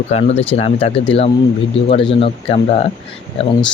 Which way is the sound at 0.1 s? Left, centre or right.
Left.